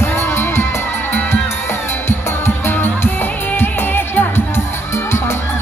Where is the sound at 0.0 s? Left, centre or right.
Left.